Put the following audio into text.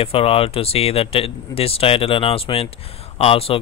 For all to see that this title announcement also.